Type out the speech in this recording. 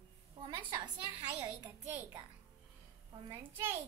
我们首先还有一个这个，我们这。